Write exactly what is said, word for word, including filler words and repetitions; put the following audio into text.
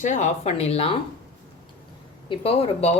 Of பண்ணிடலாம். இப்போ ஒரு பவுல்.